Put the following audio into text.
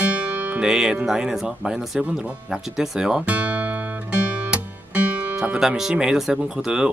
근데 A add 9에서 마이너 7으로 약지 뗐어요. 자, 그 다음에 C major 7 코드.